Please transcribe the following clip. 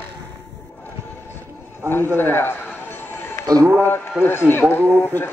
Andrea Lulak trestných bodů.